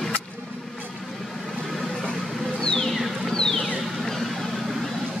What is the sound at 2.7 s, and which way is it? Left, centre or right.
Music, centre.